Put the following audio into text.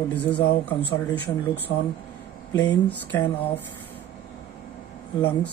This is how consolidation looks on plain scan of lungs.